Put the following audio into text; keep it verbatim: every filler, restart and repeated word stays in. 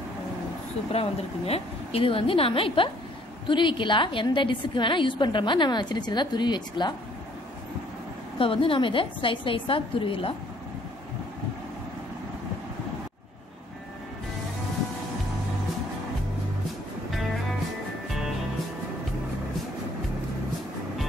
சூப்பராக வந்திருக்குங்க. இது வந்து நாம் இப்போ துருவிக்கலாம். எந்த டிஷ்ஷுக்கு வேணால் யூஸ் பண்ணுற மாதிரி நம்ம சின்ன சின்னதாக துருவி வச்சுக்கலாம். இப்போ வந்து நாம் இதை ஸ்லைஸ் ஸ்லைஸாக துருவிடலாம்.